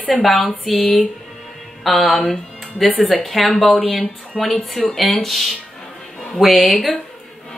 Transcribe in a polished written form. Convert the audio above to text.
And bouncy. This is a Cambodian 22-inch wig.